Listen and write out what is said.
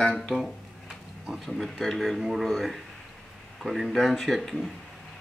Tanto, vamos a meterle el muro de colindancia aquí.